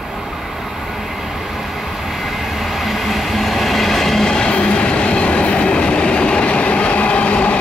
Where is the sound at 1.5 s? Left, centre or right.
Centre.